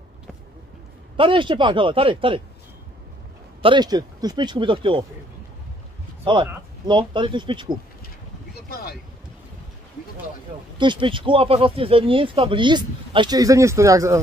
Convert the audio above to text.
Tady ještě pak, hele, tady, tady. Tady ještě, tu špičku by to chtělo. Hele, no, tady tu špičku. Tu špičku a pak vlastně zevnitř tam vlízt a ještě i zevnitř to nějak.